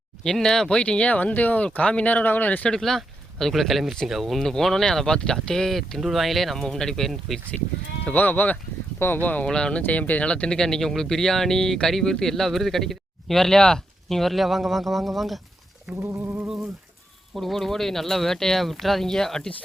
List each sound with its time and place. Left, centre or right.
0.3 s speech: centre; by 2.6 s left
2.6 s speech: centre
8.0 s speech: left
9.5 s speech: centre
9.8 s speech: left; by 15.4 s centre
16.0 s a sound: right
17.3 s speech: centre